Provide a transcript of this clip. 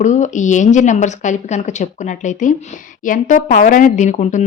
ఇప్పుడు ఈ angel numbers కలిపి కనుక చెప్పుకున్నట్లయితే ఎంతో పవర్ అనేది దీనికి ఉంటుంది.